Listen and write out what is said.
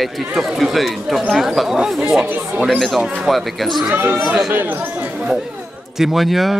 A été torturé, une torture par le froid. On les met dans le froid avec un CO2, c'est bon. Témoignage.